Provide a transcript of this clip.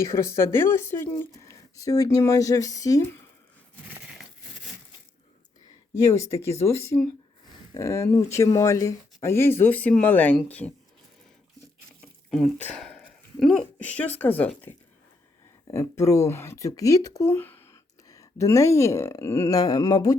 Їх розсадила сьогодні майже всі. Є ось такі зовсім, ну, чималі, а є й зовсім маленькі. От. Ну, що сказати про цю квітку? До неї, мабуть,